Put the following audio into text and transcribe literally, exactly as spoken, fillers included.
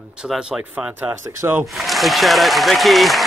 So that's like fantastic. So big shout out to Vicky.